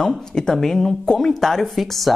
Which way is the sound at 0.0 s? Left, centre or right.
Centre.